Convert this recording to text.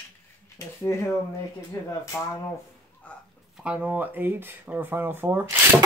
Let's see who'll make it to the final 8 or final 4.